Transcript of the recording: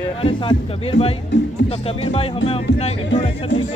हमारे साथ कबीर भाई, तो कबीर भाई हमें अपना इंट्रोडक्शन देंगे।